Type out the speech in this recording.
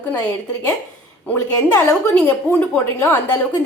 நான் எடுத்திருக்கேன். உங்களுக்கு எந்த அளவுக்கு நீங்கள் பூண்டு போடுறீங்களோ அந்த அளவுக்கு.